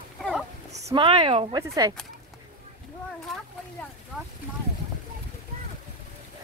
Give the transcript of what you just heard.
Smile. What's it say? You are halfway down. Draw smile.